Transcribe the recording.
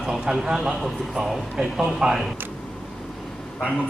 2562 เป็นต้นไป ตามคำ